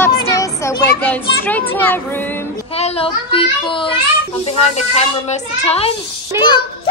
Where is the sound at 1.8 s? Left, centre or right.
Centre.